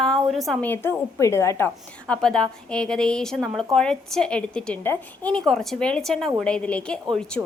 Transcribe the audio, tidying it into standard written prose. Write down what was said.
ആ ഒരു സമയത്ത് ഉപ്പിടുക കേട്ടോ. അപ്പോൾ ദാ ഏകദേശം നമ്മൾ കുഴച്ച് എടുത്തിട്ടുണ്ട്. ഇനി കുറച്ച് വെളിച്ചെണ്ണ കൂടെ ഇതിലേക്ക് ഒഴിച്ചു.